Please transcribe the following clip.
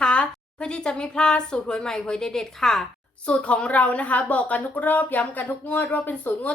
เพื่อที่จะไม่พลาดสูตรหวยใหม่หวยเด็ดๆค่ะ สูตรของเรานะคะ บอกกันทุกรอบย้ำกันทุกงวดว่าเป็นสูตรงวด